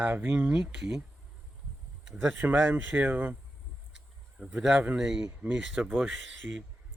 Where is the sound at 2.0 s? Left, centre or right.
Centre.